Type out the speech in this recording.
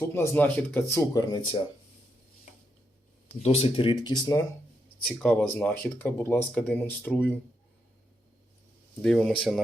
Наступна знахідка — цукорниця. Досить рідкісна, цікава знахідка, будь ласка, демонструю. Дивимося на